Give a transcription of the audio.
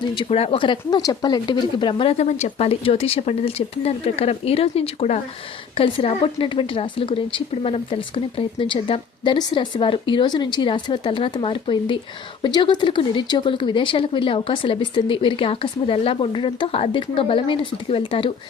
నుంచి కూడా ఒక రకంగా చెప్పాలంటే వీరికి బ్రహ్మరథం అని చెప్పాలి. జ్యోతిష పండితులు చెప్పిన దాని ప్రకారం ఈ రోజు నుంచి కూడా కలిసి రాబోతున్నటువంటి రాశుల గురించి ఇప్పుడు మనం తెలుసుకునే ప్రయత్నం చేద్దాం. ధనుసు రాశి వారు ఈ రోజు నుంచి రాశి వారి తలరాత మారిపోయింది. ఉద్యోగస్తులకు, నిరుద్యోగులకు విదేశాలకు వెళ్లే అవకాశం లభిస్తుంది. వీరికి ఆకస్మిక ధనలాభం ఉండడంతో ఆర్థికంగా బలమైన స్థితికి వెళ్తారు.